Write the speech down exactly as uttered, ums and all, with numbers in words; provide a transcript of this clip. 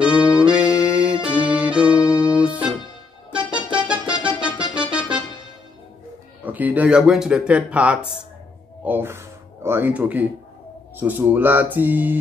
Do, re, ti, do, so. Okay, then we are going to the third part of our intro. Okay, so so la ti.